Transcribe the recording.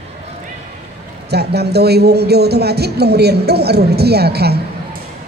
จะนำโดยวงโยธวาทิตโรงเรียนรุ่งอรุณวิทยาค่ะ